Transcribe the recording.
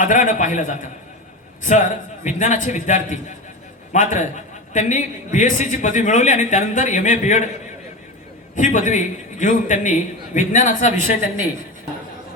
आदरानं पाहिलं जातं. सर विज्ञानाचे विद्यार्थी, मात्र त्यांनी BScची पदवी मिळवली आणि त्यानंतर MA B.Ed ही पदवी घेऊन त्यांनी विज्ञानाचा विषय त्यांनी.